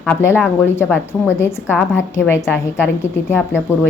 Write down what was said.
आपल्याला आंघोळीच्या बाथरूममध्येच का भात ठेवायचा आहे? कारण की तिथे आपल्या पूर्वज.